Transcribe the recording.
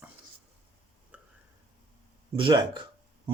Brzeg.